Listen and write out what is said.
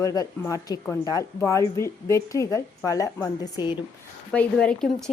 மாற்றிக்கொண்டால் வாழ்வில் வெற்றிகள் பல வந்து சேரும். இப்போ இதுவரைக்கும்.